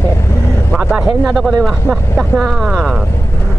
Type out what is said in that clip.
また変なとこで曲がったな。